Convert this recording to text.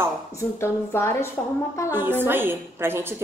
Juntando várias forma uma palavra, né? Isso aí, pra gente ter.